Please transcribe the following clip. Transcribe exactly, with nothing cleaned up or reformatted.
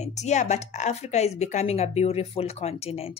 Yeah, but Africa is becoming a beautiful continent.